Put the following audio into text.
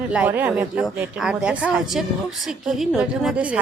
Like করে দিও। আর দেখা হচ্ছে খুব শিগগিরই নতুন একটি।